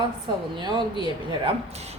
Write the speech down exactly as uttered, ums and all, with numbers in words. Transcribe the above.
Savunuyor diyebilirim.